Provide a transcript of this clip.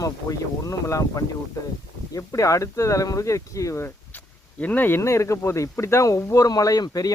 போய் ஒன்றும் இல்லாமல் பண்ணி விட்டு எப்படி அடுத்த தலைமுறைக்கு என்ன என்ன இருக்க போகுது? இப்படி தான் ஒவ்வொரு மலையும் பெரிய.